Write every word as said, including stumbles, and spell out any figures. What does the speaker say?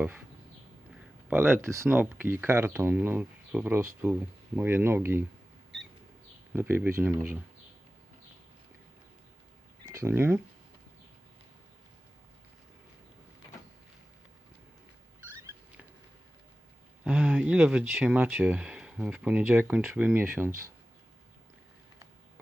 Palety, snopki, karton, no po prostu moje nogi. Lepiej być nie może. Co nie? Ile wy dzisiaj macie? W poniedziałek kończymy miesiąc.